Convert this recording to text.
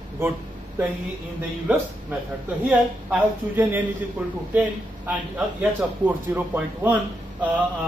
Good. In the Euler's method. So here I have chosen n is equal to 10 and h of course 0.1.